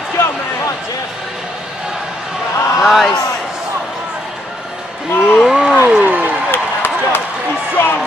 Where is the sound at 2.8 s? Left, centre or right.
Centre.